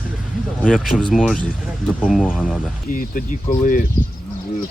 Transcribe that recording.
Ну, якщо в змозі, допомога треба. І тоді, коли